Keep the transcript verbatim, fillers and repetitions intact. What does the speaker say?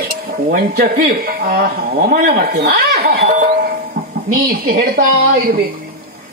ವಂಚಕಿ ಅವಮಾನ ಮಾಡ್ತೀನಿ. ನೀ ಇಷ್ಟು ಹೇಳ್ತಾ ಇರಬೇಕು.